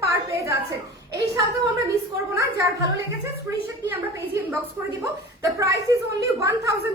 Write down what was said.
পার পেয়ে যাচ্ছেন। এই শালটাও আমরা মিস করবো না। যার ভালো লেগেছে, স্ক্রিনশট নিয়ে আমরা পেজে ইনবক্স করে দিব। The price is only 1000।